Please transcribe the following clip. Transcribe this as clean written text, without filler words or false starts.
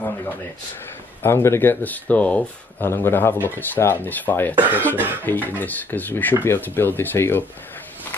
I've only got this. I'm going to get the stove and I'm going to have a look at starting this fire to get some heat in this, because we should be able to build this heat up.